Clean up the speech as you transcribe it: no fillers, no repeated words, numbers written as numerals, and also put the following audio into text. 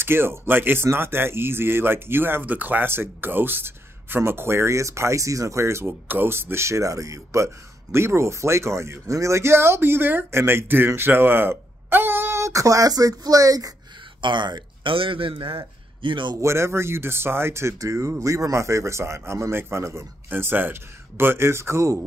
Skill. Like, it's not that easy. Like, you have the classic ghost from Aquarius. Pisces and Aquarius will ghost the shit out of you. But Libra will flake on you. And be like, yeah, I'll be there. And they didn't show up. Ah, classic flake. All right. Other than that, you know, whatever you decide to do, Libra, my favorite sign. I'm going to make fun of him and Sag. But it's cool.